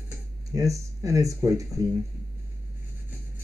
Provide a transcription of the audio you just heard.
Yes, and it's quite clean.